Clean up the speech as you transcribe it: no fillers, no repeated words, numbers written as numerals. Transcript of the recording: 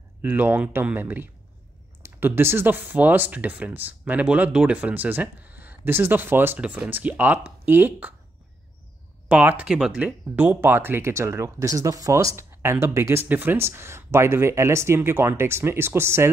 Long term memory. तो this is the first difference. मैंने बोला दो डिफरेंसेस हैं, this is the first difference कि आप एक पाथ के बदले दो पाथ लेके चल रहे हो। This is the first and the biggest difference. By the way, LSTM के कॉन्टेक्स्ट में इसको सेल